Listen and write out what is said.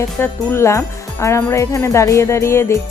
একটা তুললাম। আর আমরা এখানে দাঁড়িয়ে দাঁড়িয়ে দেখছি।